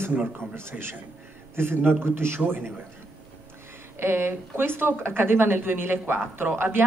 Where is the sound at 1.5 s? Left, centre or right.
Right.